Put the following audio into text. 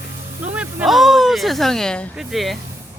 너무 예쁘게 어우, 나오지. 세상에. 그지?